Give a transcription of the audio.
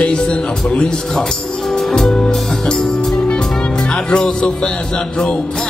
Chasing a police car. I drove so fast, I drove past.